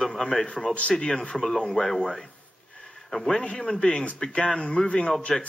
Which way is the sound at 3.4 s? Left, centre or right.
Left.